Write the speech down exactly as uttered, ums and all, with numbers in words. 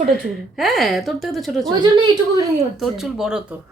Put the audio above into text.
ছোট চুল। হ্যাঁ, তোর থেকে তো ছোট চুল। ওই জন্য এইটুকু বেরিয়ে হচ্ছে। তোর চুল বড় তো।